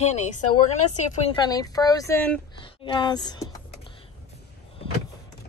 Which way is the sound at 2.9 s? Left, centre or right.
Centre.